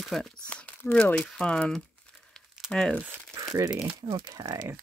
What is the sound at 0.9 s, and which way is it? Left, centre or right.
Speech, centre.